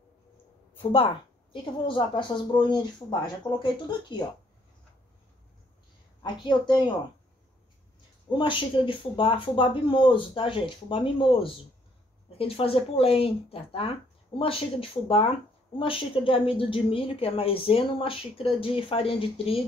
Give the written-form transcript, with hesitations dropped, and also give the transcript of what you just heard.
Fubá. O que que eu vou usar para essas broinhas de fubá? Já coloquei tudo aqui, ó. Aqui eu tenho, ó, uma xícara de fubá, fubá mimoso, tá, gente? Fubá mimoso. Aquele de fazer polenta, tá? Uma xícara de fubá, uma xícara de amido de milho, que é maisena, uma xícara de farinha de trigo.